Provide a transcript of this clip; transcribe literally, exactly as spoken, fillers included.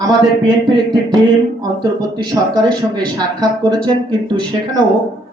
আমাদের বিএনপির একটি টিম অন্তর্বর্তী সরকারের সঙ্গে সাক্ষাৎ করেছেন, কিন্তু সেখানেও।